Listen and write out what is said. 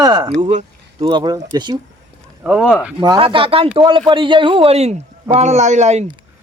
એવું હોય તો આપણે જશું. હવે. મારા કાકાને ટોલ પડી જાય હું વળીને બાણ લાઈ લાઈન.